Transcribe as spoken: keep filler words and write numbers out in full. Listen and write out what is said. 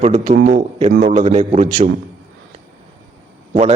പെടുത്തുന്നു എന്നുള്ളതിനെക്കുറിച്ചും വളരെ.